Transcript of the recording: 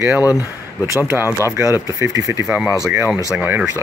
Gallon, but sometimes I've got up to 50, 55 miles a gallon this thing on the interstate.